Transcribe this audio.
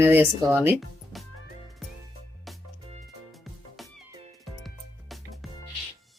మీద వేసుకోవాలి.